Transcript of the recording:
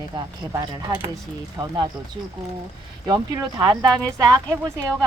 내가 개발을 하듯이 변화도 주고 연필로 다 한 다음에 싹 해보세요가.